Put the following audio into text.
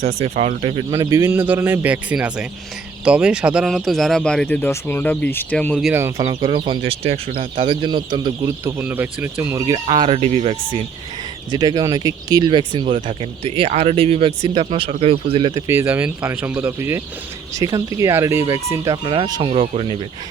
আছে, fowl typhoid, মানে বিভিন্ন ধরনের ভ্যাকসিন আছে। তবে সাধারণত যারা বাড়িতে 10, 15টা, 20টা মুরগি লালন পালন করেন, 50টা, 100টা, তাদের জন্য অত্যন্ত গুরুত্বপূর্ণ ভ্যাকসিন হচ্ছে মুরগির আরডিবি ভ্যাকসিন, যেটাকে অনেকে কিল ভ্যাকসিন বলে থাকেন। তো এই আরডিবি ভ্যাকসিনটা আপনার সরকারি উপজেলাতে পেয়ে যাবেন, প্রাণী সম্পদ অফিসে। সেখান থেকে আরডিবি ভ্যাকসিনটা আপনারা সংগ্রহ করে নেবেন।